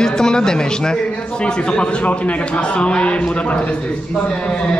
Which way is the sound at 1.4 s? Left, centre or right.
Left.